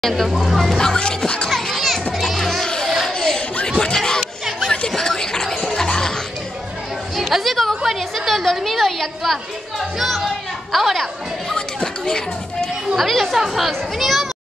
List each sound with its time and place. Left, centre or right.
0.0 s a woman's voice: centre
0.9 s speech: left
1.7 s children playing: centre
2.6 s music: centre
3.1 s a sound: left
4.6 s music: centre
7.2 s a woman's voice: centre
11.5 s speech: centre
12.9 s a woman's voice: centre